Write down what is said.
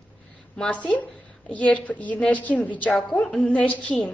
մասին, երբ ներքին վիճակում, ներքին